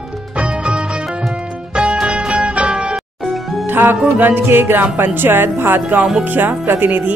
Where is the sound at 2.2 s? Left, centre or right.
Right.